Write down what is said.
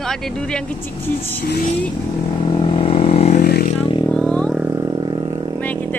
Ada durian kecil-kecil. Durian kampung. Mari kita.